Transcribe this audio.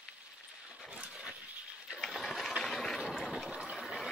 (no speech)